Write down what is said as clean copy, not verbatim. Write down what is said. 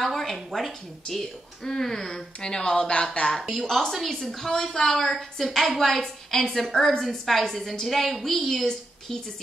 And what it can do. I know all about that. You also need some cauliflower, some egg whites, and some herbs and spices. And today we used pizza.